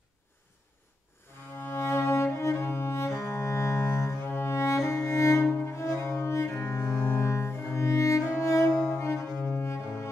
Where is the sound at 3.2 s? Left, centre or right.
Left.